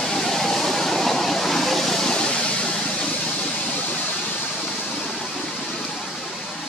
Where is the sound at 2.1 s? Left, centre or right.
Left.